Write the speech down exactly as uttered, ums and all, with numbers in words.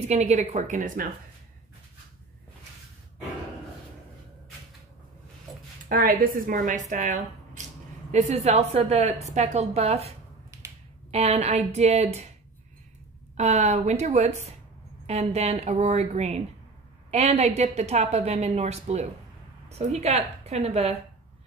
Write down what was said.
He's gonna get a cork in his mouth. All right, this is more my style. This is also the speckled buff, and I did uh, Winter Woods and then Aurora Green. And I dipped the top of him in Norse Blue. So he got kind of a